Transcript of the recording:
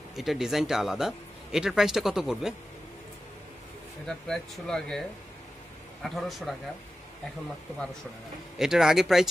এটার ডিজাইনটা আলাদা। এটার প্রাইসটা কত পড়বে? এটা প্রাইস ছিল আগে 1800 টাকা, এখন মাত্র 1200 টাকা। এটার আগে প্রাইস